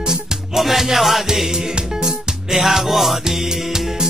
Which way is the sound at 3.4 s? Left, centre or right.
Centre.